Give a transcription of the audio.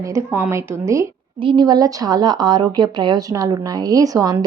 అనేది ఫామ్ అవుతుంది. దీనివల్ల చాలా ఆరోగ్య ప్రయోజనాలు ఉన్నాయి. సో.